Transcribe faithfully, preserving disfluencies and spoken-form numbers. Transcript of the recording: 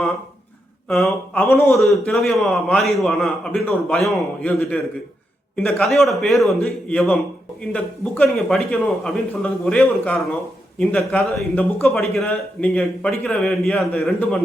அஹ் அவனும் ஒரு திரவியமா மாறிடுவானா அப்படின்ற ஒரு பயம் இருந்துட்டே இருக்கு. இந்த கதையோட பேர் வந்து எவம். இந்த புக்கை நீங்க படிக்கணும் அப்படின்னு சொல்றதுக்கு ஒரே ஒரு காரணம், இந்த கதை, இந்த புக்கை படிக்கிற நீங்க படிக்கிற வேண்டிய அந்த ரெண்டு மணி.